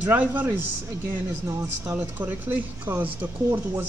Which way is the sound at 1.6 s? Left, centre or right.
Right.